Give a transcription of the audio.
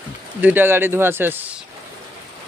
ଦୁଇଟା ଗାଡ଼ି ଧୁଆ ଶେଷ।